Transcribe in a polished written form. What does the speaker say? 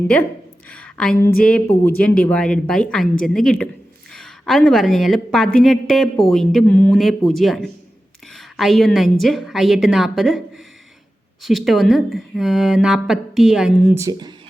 50 divided by 5 എന്ന് കിട്ടും. അതെന്ന് പറഞ്ഞു കഴിഞ്ഞാൽ 18.30 ആണ്. I 1 5, I 8 40, ശിഷ്ടം 1 45.